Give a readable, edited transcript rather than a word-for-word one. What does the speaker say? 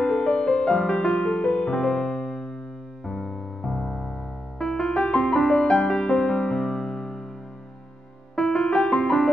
(no speech)